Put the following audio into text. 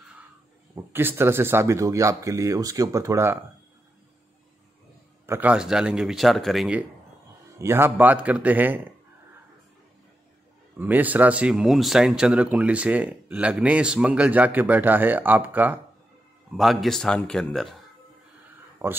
वो किस तरह से साबित होगी आपके लिए, उसके ऊपर थोड़ा प्रकाश डालेंगे, विचार करेंगे। यहाँ बात करते हैं मेष राशि मून साइन चंद्र कुंडली से लग्नेश मंगल जाके बैठा है आपका भाग्य स्थान के अंदर और।